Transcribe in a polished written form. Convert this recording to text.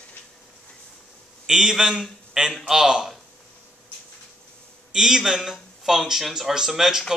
Even and odd. Even functions are symmetrical.